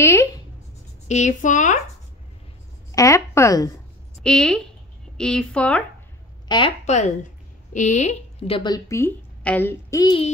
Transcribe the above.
A for apple. A for apple. A double P L E.